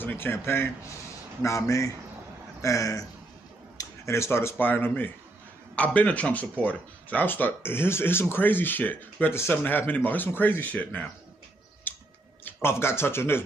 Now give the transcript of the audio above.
Campaign, you know what I mean? And they started spying on me. I've been a Trump supporter. So I'll start, here's some crazy shit. We're at the 7.5 minute mark. Here's some crazy shit now. I forgot to touch on this.